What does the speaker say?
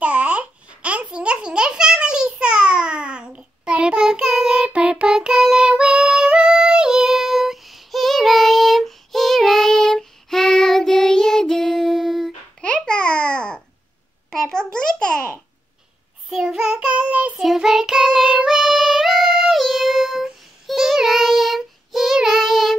And sing a finger family song. Purple color, purple color, where are you? Here I am, here I am, how do you do? Purple, purple glitter. Silver color, silver color, where are you? Here I am, here I am.